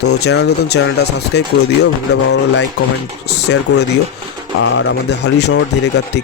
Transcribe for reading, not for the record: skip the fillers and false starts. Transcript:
তো চ্যানেল নতুন, চ্যানেলটা সাবস্ক্রাইব করে দিও, ভিডিওটা ভালো like comment share করে দিও। আর আমাদের হালিশহর ধীরে কার্তিক।